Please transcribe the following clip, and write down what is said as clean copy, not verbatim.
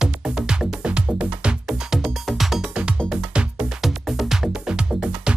(no speech)